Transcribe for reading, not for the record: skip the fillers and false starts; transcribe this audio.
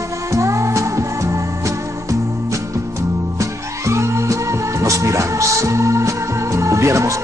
Nos miramos. Hubiéramos